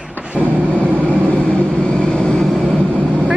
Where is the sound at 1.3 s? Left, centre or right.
Left.